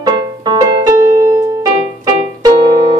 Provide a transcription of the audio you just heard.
(no speech)